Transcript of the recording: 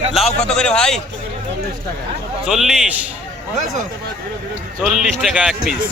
লাউ কত করে ভাই? 40। 40 টাকা এক পিস।